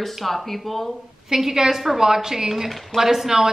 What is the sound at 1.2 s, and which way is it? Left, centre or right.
Speech, centre.